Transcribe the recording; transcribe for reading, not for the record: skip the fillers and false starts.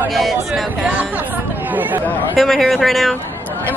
Get snow cones. Who am I here with right now?